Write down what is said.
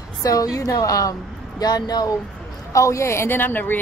So, you know, y'all know, oh yeah, and then I'm the red.